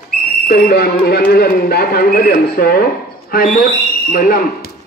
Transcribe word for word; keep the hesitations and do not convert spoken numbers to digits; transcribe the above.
Công đoàn Ủy ban nhân dân đã thắng với điểm số hai mươi mốt mười lăm.